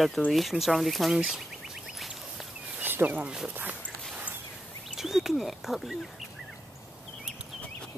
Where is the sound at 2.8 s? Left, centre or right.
Right.